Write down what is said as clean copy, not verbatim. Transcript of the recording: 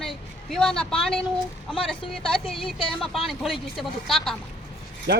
પીવાના પાણીનું અમારે સુવિધા હતી એ તે એમાં પાણી ભળી ગયું છે બધું ટાંકામાં.